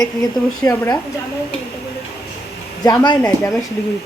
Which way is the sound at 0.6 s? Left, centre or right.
Centre.